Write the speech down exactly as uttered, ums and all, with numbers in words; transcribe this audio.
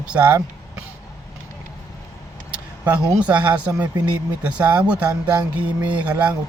สาม พหุงสหัสมพินิมิตสาวุทันตังคีเมขลังอุ